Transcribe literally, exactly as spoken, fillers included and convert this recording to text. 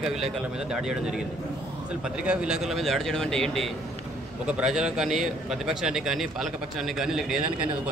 విలేకరుల మీద దాడి చేయడం జరిగింది. అసలు పత్రికా విలేకరుల మీద దాడి చేయడం అంటే ఏంటి? ఒక ప్రజలకు కానీ, ప్రతిపక్షానికి కానీ, పాలక పక్షానికి కానీ, లేక ఏదానికైనా ఒక.